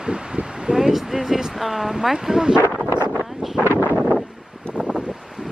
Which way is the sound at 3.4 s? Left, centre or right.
Centre.